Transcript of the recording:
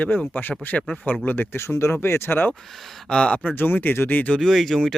যাবে এবং পাশাপাশি আপনার ফলগুলো দেখতে সুন্দর হবে। এছাড়াও আপনার জমিতে যদিও এই জমিটা।